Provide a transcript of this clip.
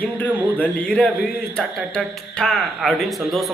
இன்று முதல் இரவு ட ட ட ட அப்படின்னு சந்தோஷம்.